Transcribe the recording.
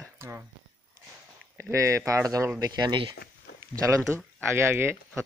ହଁ। ଏବେ ପାହାଡ଼ ଜଙ୍ଗଲ ଦେଖିବା ନି, ଚାଲନ୍ତୁ ଆଗେ ଆଗେ।